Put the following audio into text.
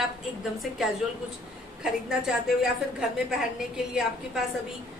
आप एकदम से कैजुअल कुछ खरीदना चाहते हो या फिर घर में पहनने के लिए आपके पास अभी।